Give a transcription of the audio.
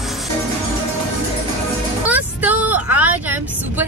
दोस्तों आज I am super.